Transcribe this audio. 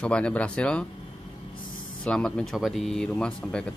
Cobaannya berhasil. Selamat mencoba di rumah, sampai ketemu.